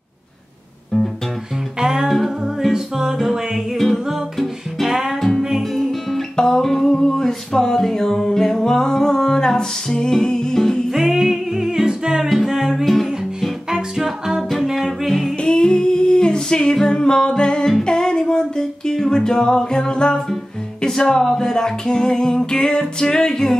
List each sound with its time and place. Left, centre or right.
1.8 s music: centre
2.0 s music: centre
2.4 s music: centre
3.7 s music: centre
4.8 s music: centre
5.6 s music: centre
6.3 s a sound: centre
10.9 s music: centre
12.8 s music: centre
13.7 s music: centre
15.4 s humming: left
17.8 s music: centre
20.8 s a sound: centre